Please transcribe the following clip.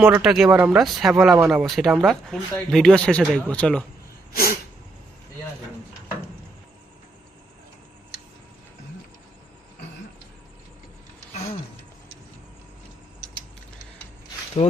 মোটরটাকে এবার আমরা শ্যাপলা বানাবো, সেটা আমরা ভিডিও শেষে দেখবো। চলো। তো।